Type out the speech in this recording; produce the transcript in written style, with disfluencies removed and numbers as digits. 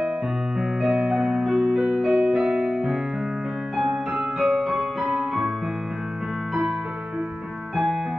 (no speech)